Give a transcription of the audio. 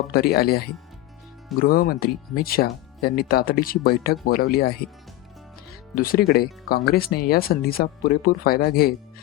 जबाबदारी आली आहे. गृहमंत्री अमित शाह यांनी तातडीची बैठक बोलावली आहे. दुसरीकडे काँग्रेसने या संधीचा पुरेपूर फायदा घेत.